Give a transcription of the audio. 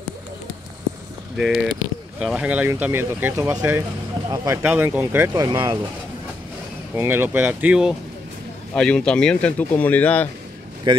Trabaja en el ayuntamiento, que esto va a ser asfaltado en concreto armado con el operativo Ayuntamiento en tu comunidad. Que